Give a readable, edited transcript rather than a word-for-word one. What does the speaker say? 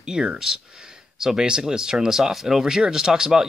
ears. So basically, let's turn this off. And over here, it just talks about